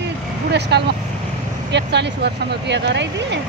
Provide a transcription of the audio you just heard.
बुढेसकालमा 41 वर्षमा बिहा गराइदिए।